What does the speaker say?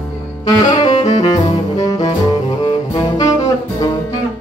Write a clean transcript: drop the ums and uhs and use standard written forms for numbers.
(no speech)